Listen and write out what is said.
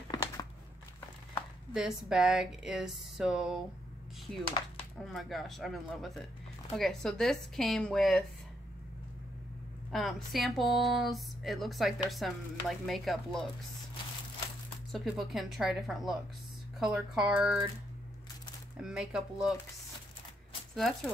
This bag is so cute. Oh my gosh, I'm in love with it. Okay, so this came with samples. It looks like there's some like makeup looks, so people can try different looks. Color card and makeup looks. So that's really